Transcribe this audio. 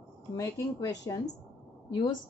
Making questions, use.